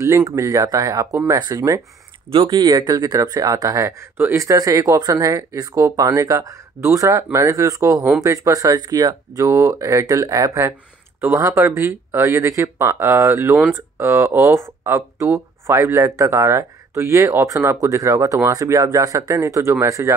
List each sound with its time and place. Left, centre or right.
0.0 s speech: right
2.3 s speech: right
8.7 s speech: right
9.4 s speech: right